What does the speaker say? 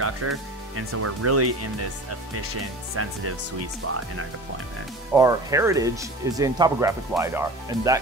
And so we're really in this efficient, sensitive sweet spot in our deployment. Our heritage is in topographic LiDAR, and that